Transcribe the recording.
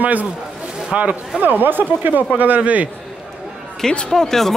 Mais raro. Ah, não, mostra a Pokémon pra galera ver aí. 500 pau tem as.